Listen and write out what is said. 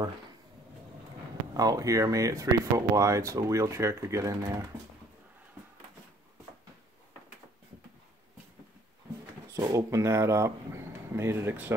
Out here, made it 3 foot wide so a wheelchair could get in there. So open that up, made it accessible.